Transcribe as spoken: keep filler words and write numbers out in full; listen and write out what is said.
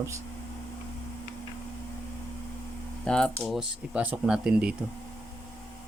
Oops. Tapos, ipasok natin dito.